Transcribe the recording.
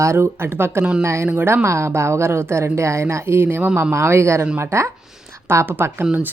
వారు అటుపక్కన ఉన్న ఆయన కూడా మా బావగారు అవుతారండి. ఆయన ఈయనేమో మా మావయ్య గారు అనమాట. పాప పక్కన నుంచి.